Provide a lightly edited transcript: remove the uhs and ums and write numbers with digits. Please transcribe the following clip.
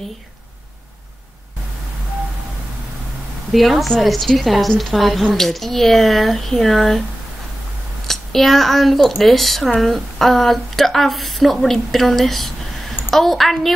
The answer is 2,500. Yeah, you know. Yeah, and got this. I've not really been on this. Oh, and new.